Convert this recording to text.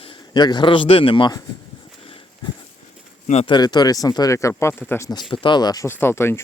Як гражди нема. На території санаторія Карпати теж нас питали, а що стало, та нічого.